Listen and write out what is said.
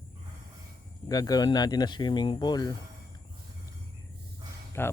Gagawin natin na swimming pool.